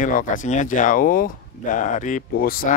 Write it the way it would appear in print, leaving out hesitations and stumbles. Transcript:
Lokasinya jauh dari pusat.